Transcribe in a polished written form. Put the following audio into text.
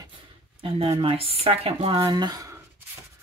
And then my second one.